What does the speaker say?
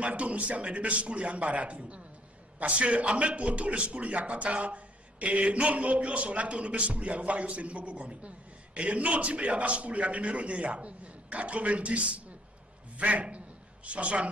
Ma do nu sia ame ɖe be sukulu ya ŋgba ɖe ati o, parce que ame ko to le sukulu ya kpata ee n'o y'o bi sɔrɔ la to no be sukulu ya va yo se nu gbogbo gɔme. Eye n'o ti be yaba sukulu ya, numéro nye ya 90 20 69.